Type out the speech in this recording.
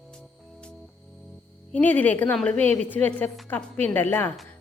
ഇനി ഇതിലേക്ക് നമ്മൾ വേവിച്ച് വെച്ച കപ്പയുണ്ടല്ലോ,